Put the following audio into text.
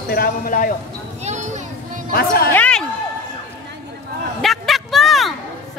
Tira mo malayo. Pasa! Yan! Dakdak mo!